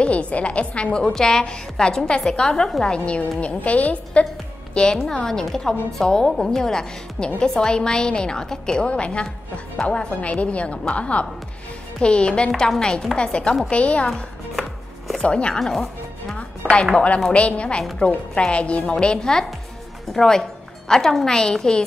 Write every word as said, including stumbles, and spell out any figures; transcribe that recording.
Thì sẽ là S hai mươi Ultra và chúng ta sẽ có rất là nhiều những cái tích dán, những cái thông số cũng như là những cái số i em e i này nọ các kiểu các bạn ha. Rồi, bỏ qua phần này đi, bây giờ Ngọc mở hộp. Thì bên trong này chúng ta sẽ có một cái sổ nhỏ nữa. Đó, toàn bộ là màu đen nha các bạn, ruột rà gì màu đen hết. Rồi, ở trong này thì